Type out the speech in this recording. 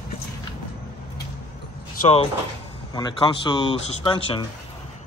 So when it comes to suspension,